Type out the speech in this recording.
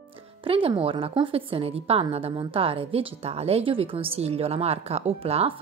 Prendiamo ora una confezione di panna da montare vegetale, io vi consiglio la marca Opla,